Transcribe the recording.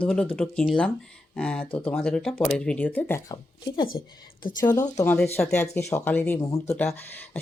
হলো, দুটো কিনলাম। তো তোমাদের ওটা পরের ভিডিওতে দেখাবো, ঠিক আছে? তো চলো তোমাদের সাথে আজকে সকালের এই মুহূর্তটা।